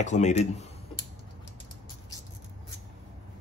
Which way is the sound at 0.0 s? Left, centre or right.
Left.